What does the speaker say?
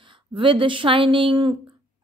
With shining.